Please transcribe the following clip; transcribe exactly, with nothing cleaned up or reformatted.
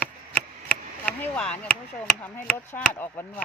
ทำให้หวานค่ะคุณผู้ชมทำให้รสชาติออกหวาน